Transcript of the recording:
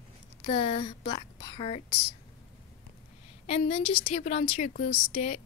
the black part. And then just tape it onto your glue stick.